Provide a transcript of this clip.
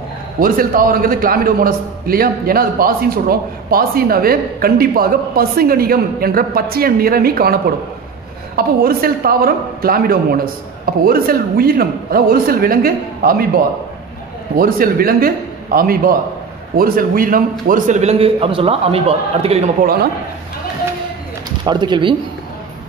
ஒரு செல் தாவரங்கிறது கிளாமிடோமோனஸ் இல்லையா? ஏன்னா அது பாசின்னு சொல்றோம். பாசினாவே கண்டிப்பாக பசுங்கணிகம் என்ற பச்சைய நிறமி காணப்படும். அப்போ ஒரு செல் தாவரம் கிளாமிடோமோனஸ். அப்போ ஒரு செல் உயிரினம், அதாவது ஒரு செல் விலங்கு அமீபா. ஒரு செல் விலங்கு அமீபா. ஒரு செல் உயிரினம், ஒரு செல் விலங்கு அப்படின்னு சொல்லலாம் அமீபா. அடுத்த கேள்வி நம்ம போகலாம். அடுத்த கேள்வி.